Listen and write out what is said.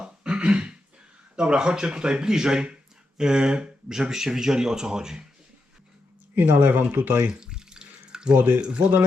Dobra, chodźcie tutaj bliżej, żebyście widzieli, o co chodzi. I nalewam tutaj wody. Woda.